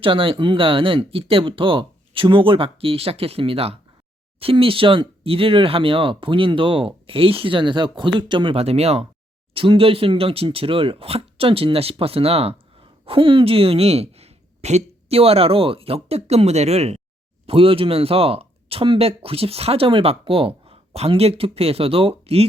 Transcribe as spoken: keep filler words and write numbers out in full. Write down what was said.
출전한 은가은은 이때부터 주목을 받기 시작했습니다. 팀미션 일 위를 하며 본인도 에이스전에서 고득점을 받으며 준결승전 진출을 확정짓나 싶었으나 홍지윤이 배 띄워라로 역대급 무대를 보여주면서 천백구십사 점을 받고 관객 투표에서도 일